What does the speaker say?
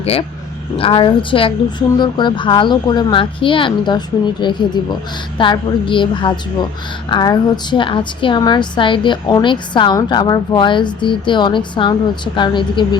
আর হচ্ছে একদম সুন্দর করে ভালো করে মাখিয়ে আমি 10 মিনিট রেখে দিব, তারপর গিয়ে ভাজবো। আর হচ্ছে আজকে আমার সাইডে অনেক সাউন্ড, আমার ভয়েস দিতে অনেক সাউন্ড হচ্ছে, কারণ এদিকে।